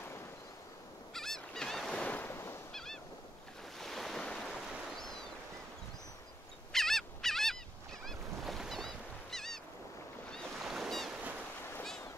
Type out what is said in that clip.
(no speech)